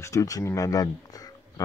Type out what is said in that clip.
Știu cine mi-a dat.